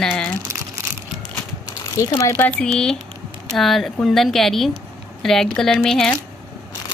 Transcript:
है। एक हमारे पास ये कुंदन carry red colour में है।